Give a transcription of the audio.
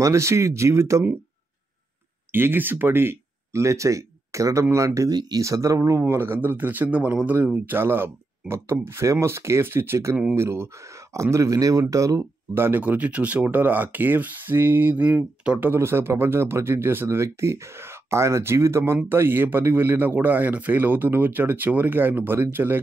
మనిషి జీవితం ఎగిసిపడి లేచే కెరటం లాంటిది. ఈ సందర్భంలో మనకందరికీ తెలిసింది, మనమందరం చాలా మొత్తం famous KFC chicken మీరు అందరూ వినే ఉంటారు, దాని గురించి చూసే ఉంటారు. ఆ కేఎఫ్సిని తొట్టతొలిసారి ప్రపంచానికి పరిచయం చేసిన వ్యక్తి ఆయన జీవితం అంతా ఏ పనికి వెళ్ళినా కూడా ఆయన ఫెయిల్ అవుతూనే వచ్చాడు. చివరికి ఆయన భరించలేక.